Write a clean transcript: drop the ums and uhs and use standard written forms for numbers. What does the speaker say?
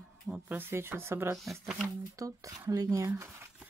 Вот просвечивает с обратной стороны. Тут линия.